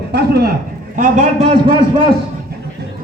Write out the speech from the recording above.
Pass பண்ணுங்க. Ball pass pass pass.